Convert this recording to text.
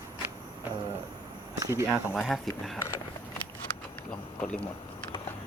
CBR 250 นะครับ ลองกดรีโมท